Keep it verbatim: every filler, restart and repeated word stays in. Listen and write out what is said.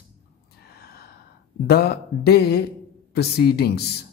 The day proceedings.